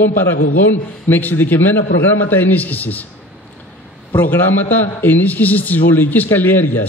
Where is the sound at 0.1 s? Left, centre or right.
Left.